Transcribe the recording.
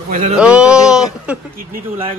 কিডনীটো ওলাই।